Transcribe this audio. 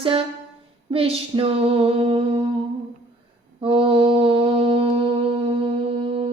Vishnu. Om.